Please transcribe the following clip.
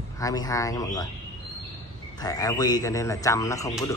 22 nha mọi người. Thẻ AV cho nên là chăm nó không có được.